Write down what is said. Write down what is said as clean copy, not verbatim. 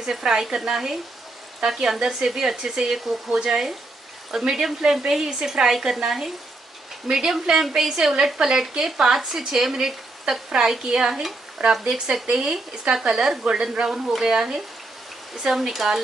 इसे फ्राई करना है ताकि अंदर से भी अच्छे से ये कुक हो जाए और मीडियम फ्लेम पे ही इसे फ्राई करना है। मीडियम फ्लेम पे इसे उलट पलट के 5 से 6 मिनट तक फ्राई किया है और आप देख सकते हैं इसका colour golden brown हो गया है। इसे हम निकाल।